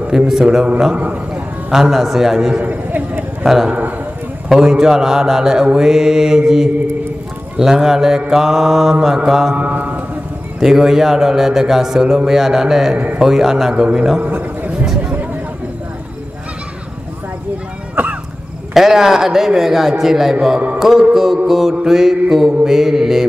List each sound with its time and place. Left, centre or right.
0.3 s a man's voice: centre
0.9 s a man's voice: right
1.7 s a man's voice: centre
2.6 s a sound: right
3.4 s a man's voice: centre
9.6 s mantra: right
10.6 s a man's voice: centre
12.9 s a man's voice: right
13.2 s a man's voice: centre
14.3 s a sound: right
18.0 s cough: right
18.7 s a man's voice: centre